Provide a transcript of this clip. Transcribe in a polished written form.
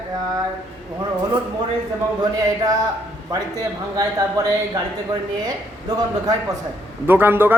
হলুদ, মরিচ এবং ধনিয়া এটা বাড়িতে ভাঙ্গায়, তারপরে গাড়িতে করে নিয়ে দোকান দোকায় পৌঁছায়। দোকান দোকান।